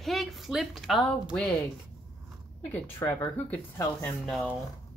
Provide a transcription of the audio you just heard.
Pig flipped a wig. Look at Trevor. Who could tell him no?